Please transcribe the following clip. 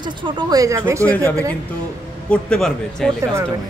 ছোট হয়ে যাবে, ছোট হয়ে যাবে, কিন্তু করতে পারবে চাইলে কাস্টমাইজ।